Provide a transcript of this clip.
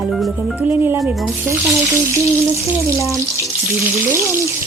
আলুগুলোকে আমি তুলে নিলাম এবং সেই কড়াইতে ডিমগুলো ছেড়ে দিলাম। ডিমগুলোও আমি